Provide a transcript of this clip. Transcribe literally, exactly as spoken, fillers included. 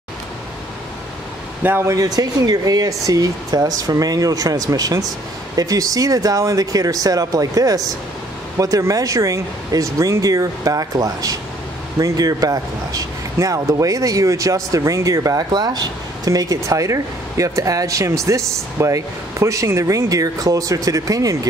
Now, when you're taking your A S C test for manual transmissions, if you see the dial indicator set up like this, what they're measuring is ring gear backlash. Ring gear backlash. Now, the way that you adjust the ring gear backlash to make it tighter, you have to add shims this way, pushing the ring gear closer to the pinion gear.